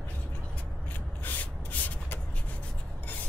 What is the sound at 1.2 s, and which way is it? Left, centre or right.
Rub, left.